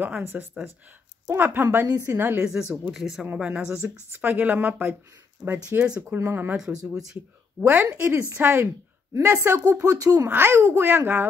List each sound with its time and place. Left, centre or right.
0.0 s a woman's voice: right
1.9 s speech: right
2.1 s speech: right
2.7 s speech: centre
3.3 s speech: centre
3.6 s a woman's voice: right
6.0 s speech: right
7.6 s a woman's voice: right
9.8 s speech: right
10.2 s a woman's voice: right